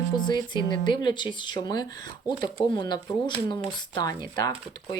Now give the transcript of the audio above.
Позиції, не дивлячись, що ми у такому напруженому стані, так, у такої.